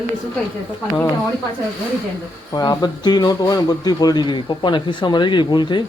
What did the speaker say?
જલ્દી સુકાઈ જાય, પપ્પાના ખીચામાં વળી પાછા ભરી જાય અંદર. પણ આ બધી નોટો હોય ને બધી પલળી ગઈ, પપ્પાના ખિસ્સામાં રહી ગઈ ભૂલથી.